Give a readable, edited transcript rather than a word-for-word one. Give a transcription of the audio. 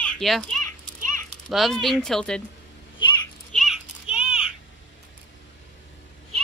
Yeah. Loves being tilted.